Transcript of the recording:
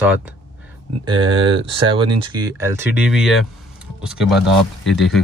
साथ 7 इंच की LCD भी है। उसके बाद आप ये देख।